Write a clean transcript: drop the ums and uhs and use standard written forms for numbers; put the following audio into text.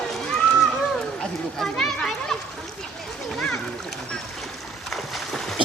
ขายผิดลูก ขายผิด